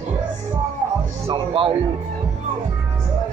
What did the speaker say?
São Paulo.